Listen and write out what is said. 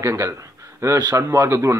சன்மார்க்க தூரம்.